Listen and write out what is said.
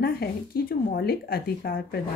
है कि जो मौलिक अधिकार प्रदान।